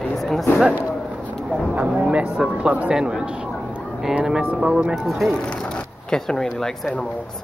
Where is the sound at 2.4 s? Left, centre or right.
Right.